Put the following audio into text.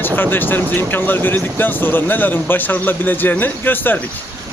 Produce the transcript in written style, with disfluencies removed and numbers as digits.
Kardeşlerimize imkanlar verildikten sonra nelerin başarılabileceğini gösterdik.